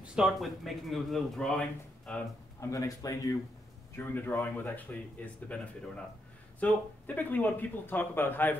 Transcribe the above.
Start with making a little drawing. I'm going to explain to you during the drawing what actually is the benefit or not. So typically when people talk about high